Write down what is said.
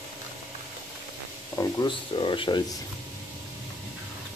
August, oh, Scheiße.